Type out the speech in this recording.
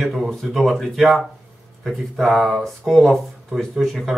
Нету следов от литья, каких-то сколов, то есть очень хорошо.